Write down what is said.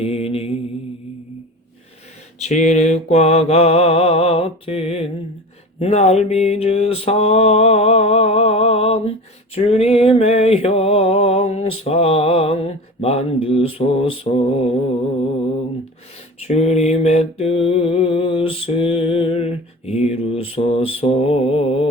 진흙과 같은 날 빚으사 주님의 형상 만드소서. 주님의 뜻을 이루소서.